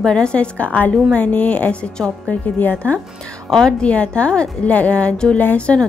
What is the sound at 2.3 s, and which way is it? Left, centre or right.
Speech, left.